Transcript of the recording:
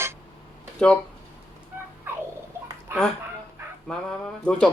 จบ อ่ะ มามามามาดูจบ